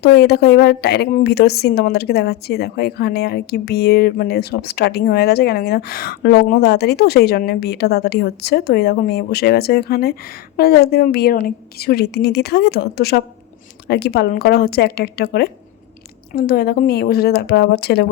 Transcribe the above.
তো এই দেখো, এবার ডাইরেক্ট আমি ভিতরের সিন তোমাদেরকে দেখাচ্ছি। দেখো এখানে আর কি বিয়ের মানে সব স্টার্টিং হয়ে গেছে, কেন কিনা লগ্ন তাড়াতাড়ি, তো সেই জন্যে বিয়েটা তাড়াতাড়ি হচ্ছে। তো এই দেখো মেয়ে বসে গেছে এখানে, মানে যাতে বিয়ের অনেক কিছু রীতিনীতি থাকে, তো তো সব আর কি পালন করা হচ্ছে একটা একটা করে। তো এই দেখো মেয়ে বসেছে, তারপর আবার ছেলে।